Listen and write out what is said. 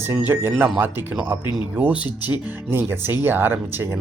செஞ்சோம், என்ன மாற்றிக்கணும் அப்படின்னு யோசித்து நீங்கள் செய்ய ஆரம்பிச்சீங்கன்னா.